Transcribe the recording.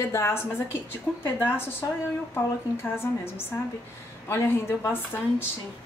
Pedaço, mas aqui, com um pedaço, só eu e o Paulo aqui em casa mesmo, sabe? Olha, rendeu bastante.